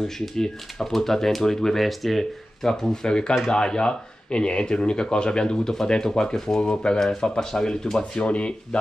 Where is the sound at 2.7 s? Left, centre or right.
Centre.